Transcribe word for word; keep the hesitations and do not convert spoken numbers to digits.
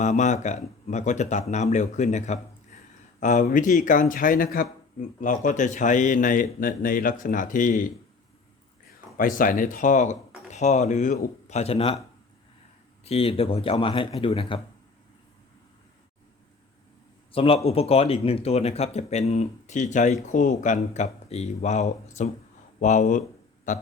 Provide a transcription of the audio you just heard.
มากอะมันก็จะตัดน้ำเร็วขึ้นนะครับ วิธีการใช้นะครับเราก็จะใช้ในในในลักษณะที่ ไปใส่ในท่อท่อหรือภาชนะ ที่เดี๋ยวผมจะเอามาให้ให้ดูนะครับ สำหรับอุปกรณ์อีกหนึ่งตัวนะครับ จะเป็นที่ใช้คู่กันกับไอ้วาล์ว วาล์วตัด